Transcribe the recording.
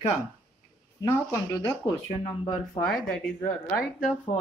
Come. Now come to the question number 5, that is write the